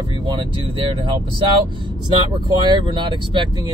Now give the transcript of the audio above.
You want to do there to help us out. It's not required. We're not expecting